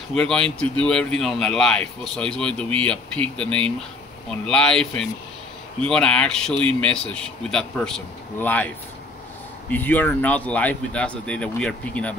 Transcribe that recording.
We're going to do everything on a live, so it's going to be a pick the name on live, and we're going to actually message with that person live. If you are not live with us the day that we are picking up